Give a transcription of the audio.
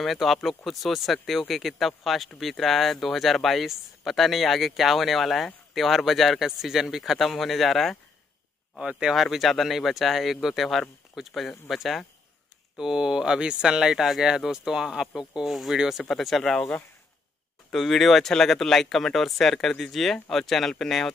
में। तो आप लोग खुद सोच सकते हो कि कितना फास्ट बीत रहा है 2022। पता नहीं आगे क्या होने वाला है। त्यौहार बाज़ार का सीज़न भी ख़त्म होने जा रहा है और त्यौहार भी ज़्यादा नहीं बचा है, एक दो त्यौहार कुछ बचा है। तो अभी सनलाइट आ गया है दोस्तों, आप लोग को वीडियो से पता चल रहा होगा। तो वीडियो अच्छा लगा तो लाइक, कमेंट और शेयर कर दीजिए, और चैनल पर नए हो।